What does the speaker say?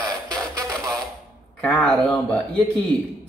Aqui é bom. Caramba! E aqui,